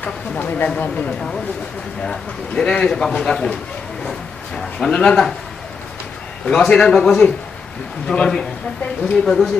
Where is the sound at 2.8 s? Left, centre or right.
Centre.